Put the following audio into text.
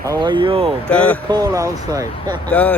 How are you? Very cold outside.